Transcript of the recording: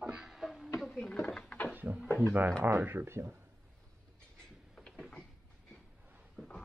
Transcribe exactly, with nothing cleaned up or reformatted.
都可以用。行，一百二十平。